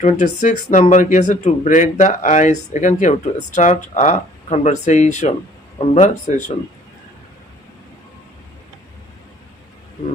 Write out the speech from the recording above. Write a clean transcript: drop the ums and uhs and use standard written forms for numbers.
26 number কি আছে? To break the ice. এখানে কি হবে? To start a conversation.